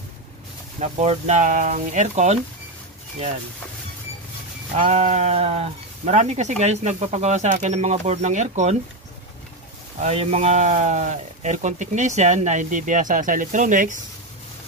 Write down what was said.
Na board ng aircon. Yan. Marami kasi guys nagpapagawa sa akin ng mga board ng aircon. Yung mga aircon technician na hindi biyasa sa electronics.